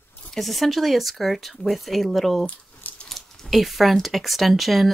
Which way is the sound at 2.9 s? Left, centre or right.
Left.